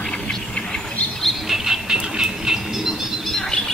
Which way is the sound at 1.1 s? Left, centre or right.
Centre.